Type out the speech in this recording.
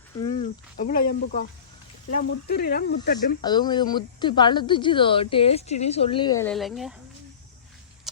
எவ்வளோ எம்புக்கோ இல்லை முத்துறா முத்தட்டும். அதுவும் இது முத்து பழுத்துச்சுதோ டேஸ்ட்னு சொல்லி வேலை இல்லைங்க.